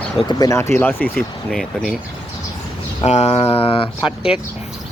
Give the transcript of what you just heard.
หรือจะเป็น RT 140นี่ตัวนี้ พัด X